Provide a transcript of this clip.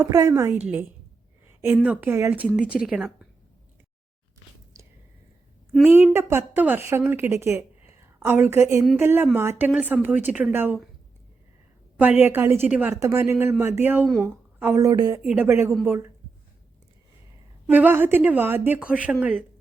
പ്രായമായില്ലേ എന്നൊക്കെ അയാൾ ചിന്തിച്ചിരിക്കണം. നീണ്ട 10 വർഷങ്ങൾക്കിടയ്ക്ക് അവൾക്ക് എന്തെല്ലാം മാറ്റങ്ങൾ സംഭവിച്ചിട്ടുണ്ടാവും. പഴയ കളിച്ചിരി വർത്തമാനങ്ങൾ മതിയാവുമോ അവളോട് ഇടപഴകുമ്പോൾ? വിവാഹത്തിന്റെ വാദ്യഘോഷങ്ങൾ.